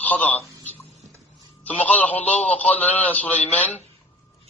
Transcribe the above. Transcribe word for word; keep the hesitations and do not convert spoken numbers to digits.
خضعت. ثم قال رحمه الله: وقال لنا سليمان.